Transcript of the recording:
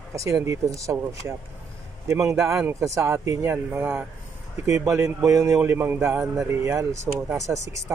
Kasi nandito sa workshop. 500 sa atin yan, mga equivalent mo yun yung 500 na riyal. So nasa 6,000.